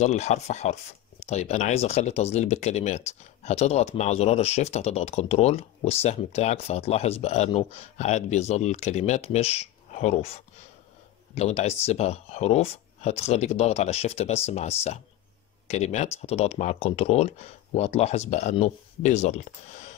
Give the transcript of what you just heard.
حرف حرف. طيب أنا عايز اخلي تظليل بالكلمات، هتضغط مع زرار ال shift، هتضغط control والسهم بتاعك، فهتلاحظ بقى انه عاد بيظلل الكلمات مش حروف. لو انت عايز تسيبها حروف هتخليك ضاغط على ال shift بس مع السهم، كلمات هتضغط مع ال control وهتلاحظ بقى انه بيظلل.